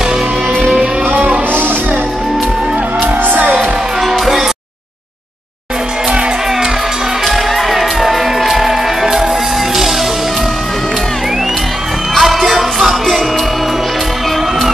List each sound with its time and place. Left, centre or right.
1.1 s music: right
3.0 s music: right
4.0 s music: centre
7.2 s music: centre
12.2 s music: centre